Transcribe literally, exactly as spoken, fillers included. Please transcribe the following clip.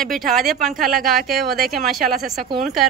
बिठा दिया पंखा लगा के, वो देखे माशाल्लाह से सुकून कर।